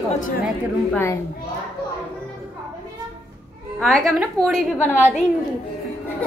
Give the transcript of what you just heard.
मैं के रूम पे आए हूँ। आएगा, मैंने पूड़ी भी बनवा दी इनकी।